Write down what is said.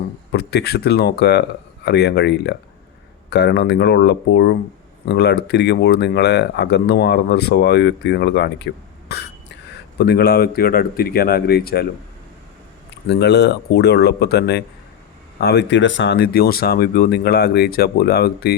പ്രത്യക്ഷത്തിൽ നോക്കാൻ അറിയാൻ കഴിയില്ല. കാരണം നിങ്ങളുള്ളപ്പോഴും നിങ്ങളടുത്തിരിക്കുമ്പോഴും നിങ്ങളെ അകന്നു മാറുന്നൊരു സ്വഭാവ വ്യക്തി നിങ്ങൾ കാണിക്കും. ഇപ്പോൾ നിങ്ങൾ ആ വ്യക്തിയോട് അടുത്തിരിക്കാൻ ആഗ്രഹിച്ചാലും നിങ്ങൾ കൂടെ ഉള്ളപ്പോൾ തന്നെ ആ വ്യക്തിയുടെ സാന്നിധ്യവും സാമീപ്യവും നിങ്ങൾ ആഗ്രഹിച്ചാൽ പോലും ആ വ്യക്തി.